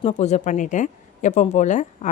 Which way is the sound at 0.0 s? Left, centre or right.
Left.